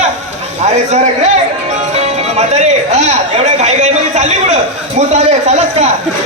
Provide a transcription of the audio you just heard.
अरे सर रे. अगं म्हातारे, हा. एवढ्या घाई घाई मध्ये चालली कुठं? मुतारे चालस का?